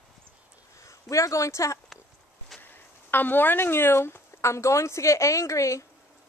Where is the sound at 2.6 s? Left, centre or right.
Left.